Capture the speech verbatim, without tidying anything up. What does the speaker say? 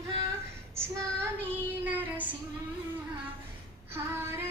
Swamy Narasimha.